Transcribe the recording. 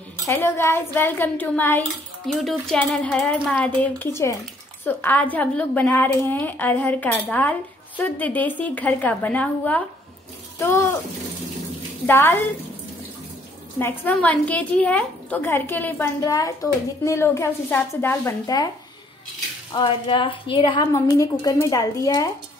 Hello guys, welcome to my YouTube channel Har Har Mahadev kitchen. So आज हम लोग बना रहे हैं अरहर का दाल, शुद्ध देसी घर का बना हुआ। तो दाल मैक्सिमम 1 kg है, तो घर के लिए बन रहा है, तो जितने लोग हैं उस हिसाब से दाल बनता है। और ये रहा, मम्मी ने कुकर में डाल दिया है।